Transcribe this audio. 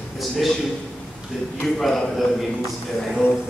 It's an issue that you've brought up in other meetings, and I know.